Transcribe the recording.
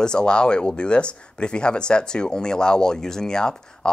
Allow, it will do this, but if you have it set to only allow while using the app,